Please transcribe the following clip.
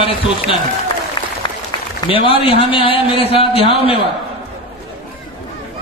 बारे सोचना है। मेवाड़ यहां में आया मेरे साथ, यहां मेवाड़।